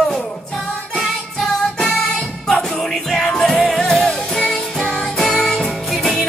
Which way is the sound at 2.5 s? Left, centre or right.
Centre.